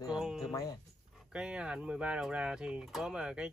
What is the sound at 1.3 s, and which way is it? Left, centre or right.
Speech, centre.